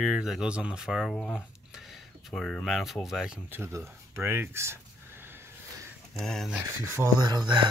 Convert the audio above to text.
Here that goes on the firewall for your manifold vacuum to the brakes. And if you fall out of that,